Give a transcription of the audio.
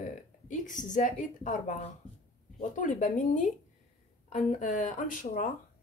x زائد 4، وطلب مني أن أنشر.